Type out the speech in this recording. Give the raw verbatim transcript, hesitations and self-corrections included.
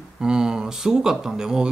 うん、すごかったんだよ。もう。